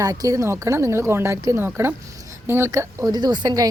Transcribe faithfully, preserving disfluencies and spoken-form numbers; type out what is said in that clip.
Track ചെയ്ത് നോക്കണം, നിങ്ങൾ കോൺടാക്ട് ചെയ്ത് നോക്കണം. നിങ്ങൾക്ക് ഒരു ദിവസം കഴിഞ്ഞ്.